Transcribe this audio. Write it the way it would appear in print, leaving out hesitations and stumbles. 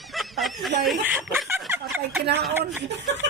Patay. Patay kinaon.